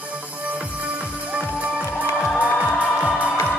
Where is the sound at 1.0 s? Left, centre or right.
Right.